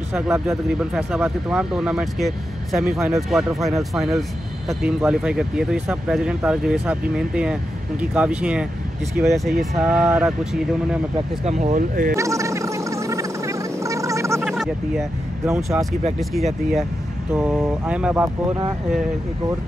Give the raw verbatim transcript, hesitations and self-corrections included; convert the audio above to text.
Club जो है तकरीबन फैसलाबाद के तमाम टूर्नामेंट्स के semifinals, quarter finals, finals तक टीम क्वालिफाई करती है। तो ये सब प्रेसिडेंट तारिक जावेद साहब की मेहनतें हैं, उनकी काविशें हैं, जिसकी वजह से ये सारा कुछ, ये जो उन्होंने हमें प्रैक्टिस का माहौल जाती है, ग्राउंड शॉट्स की प्रैक्टिस की जाती है। तो आए मैं अब आपको ना एक और।